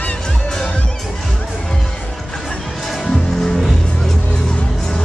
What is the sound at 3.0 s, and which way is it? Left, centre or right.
Music, centre.